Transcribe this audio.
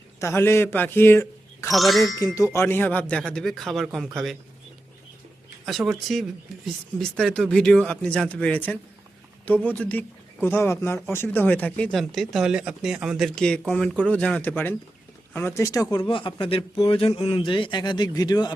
তাহলে পাখির খাবারের কিন্তু অনীহা ভাব দেখা দেবে, খাবার কম খাবে। আশা করছি বিস্তারিত ভিডিও আপনি জানতে পেরেছেন। তবুও যদি কোথাও আপনার অসুবিধা হয়ে থাকে জানতে, তাহলে আপনি আমাদেরকে কমেন্ট করেও জানাতে পারেন। আমরা চেষ্টা করব আপনাদের প্রয়োজন অনুযায়ী একাধিক ভিডিও।